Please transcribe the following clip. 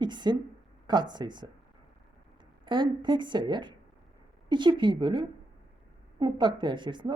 X'in katsayısı. N tekse eğer 2 pi bölü mutlak değer içerisinde.